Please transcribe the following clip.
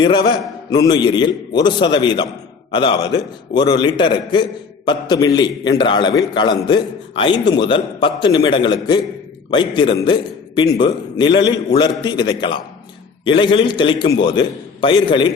திரவ நுண்ணுயிரியில் 1%, அதாவது 1 லிட்டருக்கு 10 மில்லி என்ற அளவில் கலந்து 5 முதல் 10 நிமிடங்களுக்கு வைத்திருந்து பின்பு நிழலில் உலர்த்தி விதைக்கலாம். இலைகளில் தெளிக்கும் போது பயிர்களின்